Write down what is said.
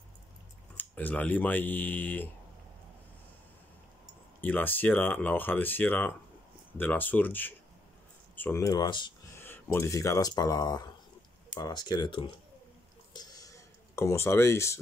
Es la lima y la sierra, la hoja de sierra de la Surge. Son nuevas, modificadas para Skeletool. Como sabéis,